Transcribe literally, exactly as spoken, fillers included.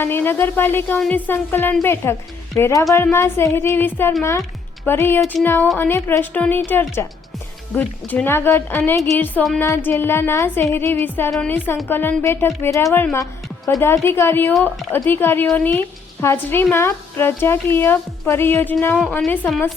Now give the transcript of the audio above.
નગરપાલિકાઓની સંકલન બેઠક. વેરાવળમાં શહેરી વિસ્તારમાં પરિયોજનાઓ અને પ્રશ્નોની ચર્ચા. ગુ- જૂનાગઢ અને ગીર સોમનાથ જિલ્લાના શહેરી વિસ્તારોની સંકલન બેઠક વેરાવળમાં પદાધિકારીઓ, અધિકારીઓની હાજરીમાં પ્રજાકીય પરિયોજનાઓ અને સમસ્યા.